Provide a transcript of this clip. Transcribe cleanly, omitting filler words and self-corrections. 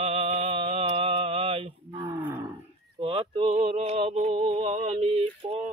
কত রব আমি।